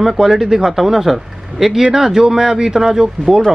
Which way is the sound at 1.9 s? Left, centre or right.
Centre.